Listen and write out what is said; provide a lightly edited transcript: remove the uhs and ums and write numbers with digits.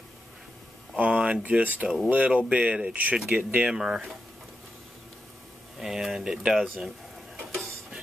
On just a little bit, it should get dimmer, and it doesn't.